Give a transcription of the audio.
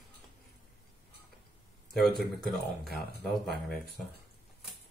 Dat we ermee kunnen omgaan. Dat is het belangrijkste.